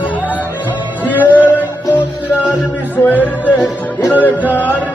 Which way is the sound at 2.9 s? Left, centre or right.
Left.